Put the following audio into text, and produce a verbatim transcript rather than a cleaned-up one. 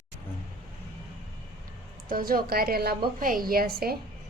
તો જો કારેલા બફાઈ ગયા છે.